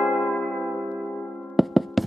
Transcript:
(no speech)